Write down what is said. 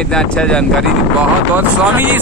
इतना अच्छा जानकारी दी, बहुत बहुत स्वामी जी।